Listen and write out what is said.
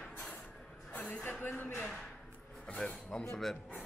Con este atuendo, mira. A ver, vamos a ver.